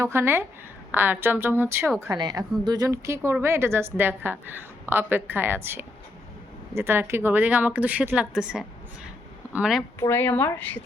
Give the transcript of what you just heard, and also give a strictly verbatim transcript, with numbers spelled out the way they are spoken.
ওখানে আর চমচম হচ্ছে ওখানে। এখন দুজন কি করবে এটা জাস্ট দেখা অপেক্ষায় আছি যে তারা কি করবে। এদিকে আমার কিন্তু শীত লাগতেছে, মানে পুরাই আমার শীত।